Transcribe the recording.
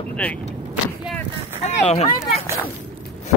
Okay.